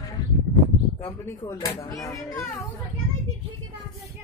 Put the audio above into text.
Company खोल रहा था।